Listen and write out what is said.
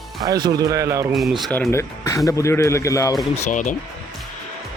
Hi സുഹൃത്തുക്കളെ, എല്ലാവർക്കും നമസ്കാരമുണ്ട്. എന്റെ പുതിയ വീഡിയോയിലേക്ക് എല്ലാവർക്കും സ്വാഗതം.